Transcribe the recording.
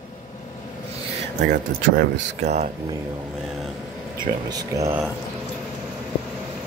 I got the Travis Scott meal, man. Travis Scott.